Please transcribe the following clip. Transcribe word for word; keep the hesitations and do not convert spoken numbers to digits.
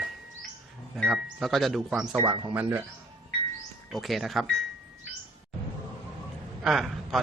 นะครับ แล้วก็จะดูความสว่างของมันด้วย โอเคนะครับ อ่าตอน